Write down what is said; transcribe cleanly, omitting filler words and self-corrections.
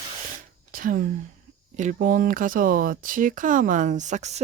참 일본 가서 치카만 싹.